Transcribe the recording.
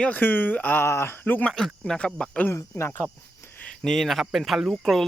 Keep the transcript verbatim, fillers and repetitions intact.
ก็คืออ่าลูกมะอึกนะครับ บักอึกนะครับ นี่นะครับเป็นพันธุ์ลูกกล